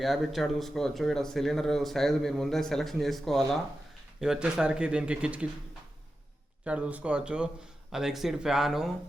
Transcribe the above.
Gap ఇచ్చాడు చూసుకోవచ్చు. ఇక్కడ సిలిండర్ సైజు మీరు ముందే సెలెక్షన్ చేసుకోవాలా. ఇది వచ్చేసరికి దీనికి కిచ్ కిచ్ ఇచ్చాడు చూసుకోవచ్చు. అది ఎక్సిడ్ ఫ్యాను.